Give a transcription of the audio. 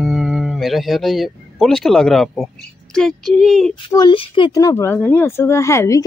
मेरा ख्याल है ये पॉलिश का लग रहा है आपको। चाचू जी, पॉलिश का इतना बड़ा तो नहीं हो सकता, हैवी।